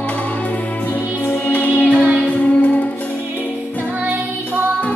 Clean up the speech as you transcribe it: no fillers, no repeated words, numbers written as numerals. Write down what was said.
提起来总是难以放。